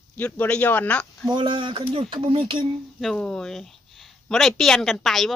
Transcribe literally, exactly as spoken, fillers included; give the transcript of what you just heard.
หยุดบ่ได้ย้อนเนาะ บ่ละคันหยุดก็บ่มีกิน โดยบ่ได้เปลี่ยนกันไปบ่